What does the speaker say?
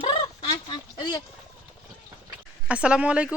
আসসালামু আলাইকুম।